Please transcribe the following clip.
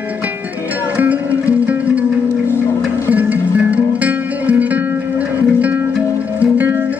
(no speech)